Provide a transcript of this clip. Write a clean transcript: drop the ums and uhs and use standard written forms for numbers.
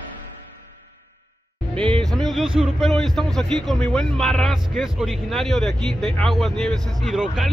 Mis amigos, yo soy Grupero, hoy estamos aquí con mi buen Marras, que es originario de aquí, de Aguas Nieves, es hidrocálido.